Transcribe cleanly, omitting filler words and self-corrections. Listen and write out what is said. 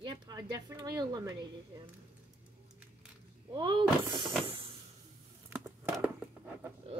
Yep, I definitely eliminated him. Whoa!